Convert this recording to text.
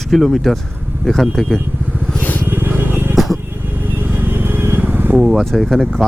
Kilometre এখান থেকে। ও আচ্ছা, এখানে।